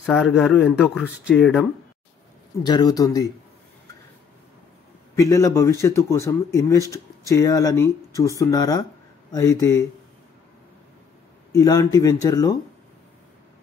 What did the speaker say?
Sir గారు ఎంతో కృషి చేయడం జరుగుతుంది. పిల్లల భవిష్యత్తు కోసం ఇన్వెస్ట్ చేయాలని చూస్తున్నారా? అయితే ఇలాంటి వెంచర్లో.